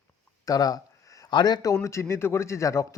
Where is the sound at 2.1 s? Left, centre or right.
Left.